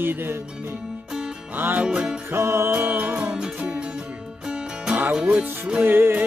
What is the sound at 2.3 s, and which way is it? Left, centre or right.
Music, right.